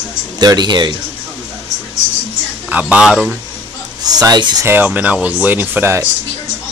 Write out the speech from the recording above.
Dirty Harry. I bought him. Psyched as hell, man. I was waiting for that.